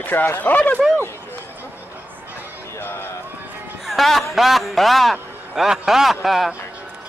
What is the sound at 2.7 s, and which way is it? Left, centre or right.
Run, left.